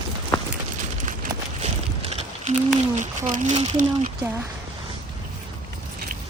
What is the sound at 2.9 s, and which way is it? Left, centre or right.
Speech, right.